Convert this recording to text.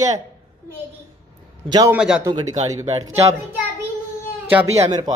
है। मेरी। जाओ, मैं जाता हूँ गाड़ी पे बैठ के। चाबी नहीं है। चाबी है मेरे पास।